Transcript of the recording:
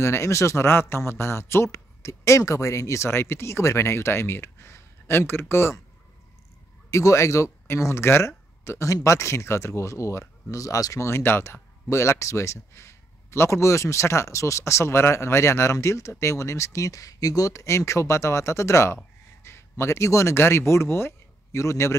أمِس ٲس نہٕ راتھ تامَتھ بَنان ژوٚٹ، تہٕ أمۍ کَپٲرۍ أنۍ ییٖژاہ رۄپیہِ تہٕ یہِ کَپٲرۍ بَنیو یوٗتاہ أمیٖر؟ أمۍ کٔر کٲم، یہِ گوٚو اَکہِ دۄہ أمۍ ہُنٛد گَرٕ تہٕ أہٕنٛدۍ بَتہٕ کھیٚنہِ خٲطرٕ گوٚوُس اور۔ دوٚپنَس، "آز کھٮ۪مو أہٕنٛدۍ دعوتھا، لۄکٹِس بٲے سٕنٛز۔" لۄکُٹ بوے اوس أمِس سٮ۪ٹھاہ، سُہ اوس اَصٕل، واریاہ نرم دِل، تہٕ تٔمۍ ووٚن أمِس کِہیٖنۍ۔ یہِ گوٚو تہٕ أمۍ کھیوٚو بَتہٕ وَتہٕ تہٕ درٛاو۔ مگر یہِ گوٚو نہٕ گَرٕ، یہِ بوٚڑ بوے، یہِ روٗد نیٚبرٕ۔